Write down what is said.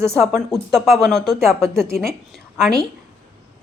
जसं आपण उत्तप्पा बनवतो त्या पद्धतीने. आणि